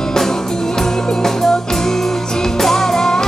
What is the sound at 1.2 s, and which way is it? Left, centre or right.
Music, centre.